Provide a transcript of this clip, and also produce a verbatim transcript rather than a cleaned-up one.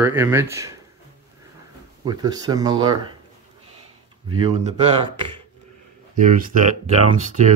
Image with a similar view in the back. There's that downstairs.